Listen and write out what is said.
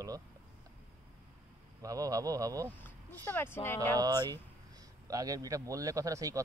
বলো, ভাবো ভাবো ভাবো। বুঝতে পারছি না এটা। 6, আগের যেটা বললে কথাটা সেই কথা।